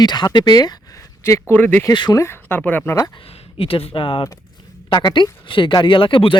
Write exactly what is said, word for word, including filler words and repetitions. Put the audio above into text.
ইট হাতে পেয়ে চেক করে দেখে শুনে তারপরে আপনারা ইটের আহ, টাকাটি সেই গাড়িওয়ালাকে বুঝাই।